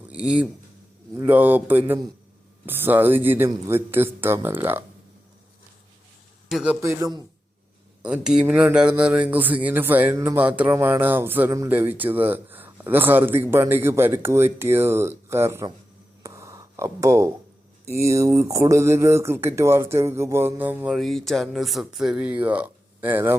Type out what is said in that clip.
ഈ ലോകകപ്പിലും സാഹചര്യം വ്യത്യസ്തമല്ല. ലോകകപ്പിലും ടീമിലുണ്ടായിരുന്ന റിങ്കു സിംഗിന് ഫൈനലിൽ മാത്രമാണ് അവസരം ലഭിച്ചത്. അത് ഹാർദിക് പാണ്ഡ്യക്ക് പരിക്ക് പറ്റിയത് കാരണം. അപ്പോൾ ഈ കൂടുതൽ ക്രിക്കറ്റ് വാർത്തകൾക്ക് പോകുന്ന വഴി ചാനൽ സബ്സ്ക്രൈബ് ചെയ്യുക. നേരം.